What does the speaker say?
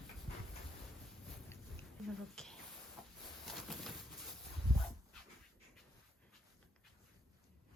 이렇게.